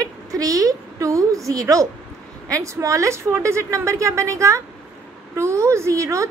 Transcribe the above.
320। And smallest 4 digit number क्या बनेगा? 20।